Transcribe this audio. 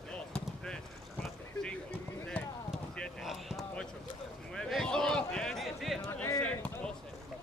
2, 3, 4, 5, 6, 7, 8, 9, 10, 11, 12.